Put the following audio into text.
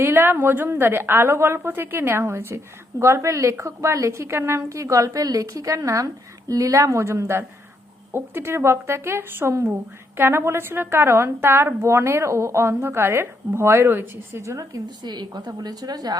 লীলা মজুমদারের আলো গল্প থেকে নেওয়া হয়েছে। গল্পের লেখক বা লেখিকার নাম কি? গল্পের লেখিকার নাম লীলা মজুমদার। উক্তিটির বক্তাকে শম্ভু। কেন বলেছিল? কারণ তার বনের ও অন্ধকারের ভয় রয়েছে, সেজন্য কিন্তু সে এই কথা বলেছিল যে।